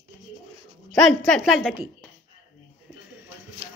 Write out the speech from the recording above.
Sal, sal, sal de aquí.